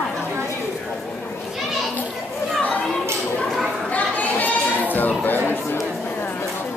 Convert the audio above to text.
It's out of batteries, maybe?